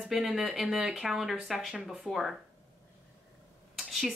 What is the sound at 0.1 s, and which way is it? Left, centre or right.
A woman's voice, centre.